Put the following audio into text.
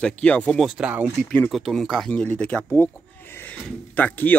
Aqui, ó, vou mostrar um pepino que eu tô num carrinho ali daqui a pouco. Tá aqui,